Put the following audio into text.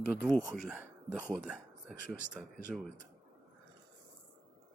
До 2 уже доходить. Так що ось так і живуть.